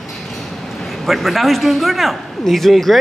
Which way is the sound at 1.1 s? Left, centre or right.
Centre.